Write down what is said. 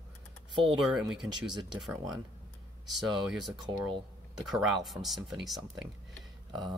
folder, and we can choose a different one. So here's a choral, the chorale from Symphony something.